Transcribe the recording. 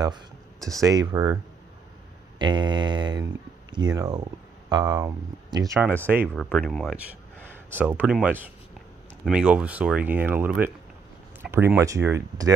To save her, and you're trying to save her pretty much. So pretty much, let me go over the story again a little bit. Pretty much, you're